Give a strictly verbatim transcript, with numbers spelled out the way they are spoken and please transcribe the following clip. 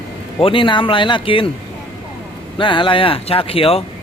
โอ้นี่น้ำอะไรน่ากิน น่าอะไรอ่ะ ชาเขียว